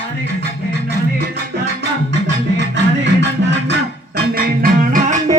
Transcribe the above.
நானே நானே நன்னா தன்னே நானே நன்னா தன்னே நானே.